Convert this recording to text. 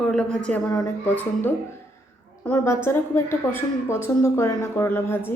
করলা ভাজি আমার অনেক পছন্দ। আমার বাচ্চারা খুব একটা পছন্দ করে না করলা ভাজি।